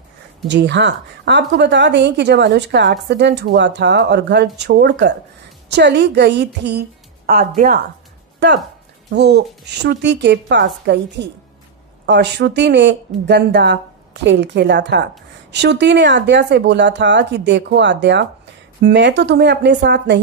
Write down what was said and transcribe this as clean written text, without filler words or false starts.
जी हाँ, आपको बता दें कि जब अनुज का एक्सीडेंट हुआ था और घर छोड़कर चली गई थी आद्या, तब वो श्रुति के पास गई थी और श्रुति ने गंदा खेल खेला था। श्रुति ने आद्या से बोला था कि देखो आद्या, मैं तो तुम्हें अपने साथ नहीं।